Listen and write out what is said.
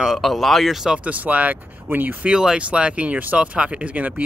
Allow yourself to slack. When you feel like slacking, your self-talk is going to be